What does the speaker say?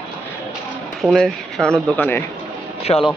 ফোনের সারানোর দোকানে চলো।